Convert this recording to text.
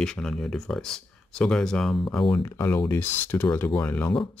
On your device. So guys, I won't allow this tutorial to go any longer.